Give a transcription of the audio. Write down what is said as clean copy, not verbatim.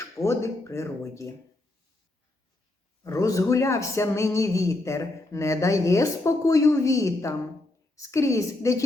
Шкоди природі. Розгулявся нині вітер, не дає спокою вітам. Скрізь, де